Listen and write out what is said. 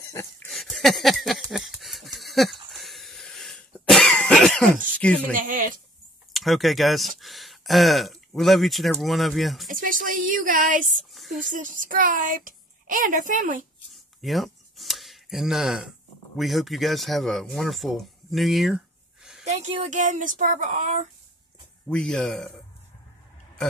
Excuse me. Okay, guys. We love each and every one of you. Especially you guys who subscribed and our family. Yep. And we hope you guys have a wonderful new year. Thank you again, Miss Barbara R. We